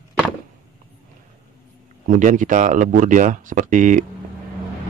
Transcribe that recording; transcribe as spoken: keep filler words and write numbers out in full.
Kemudian kita lebur dia seperti.